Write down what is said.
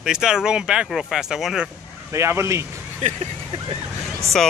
They started rolling back real fast. I wonder if they have a leak. So.